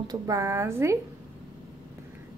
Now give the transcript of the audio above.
Ponto base.